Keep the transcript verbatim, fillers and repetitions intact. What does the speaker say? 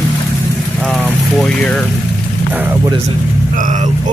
Um, for your, uh, what is it? Uh,